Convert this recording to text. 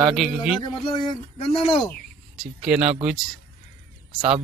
आके क्योंकि मतलब ये गंदा ना हो, चिपके ना कुछ, साफ।